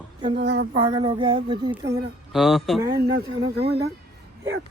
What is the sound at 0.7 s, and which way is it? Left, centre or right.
Speech, centre.